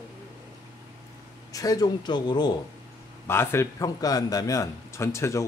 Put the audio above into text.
최종적으로 맛을 평가한다면 전체적으로.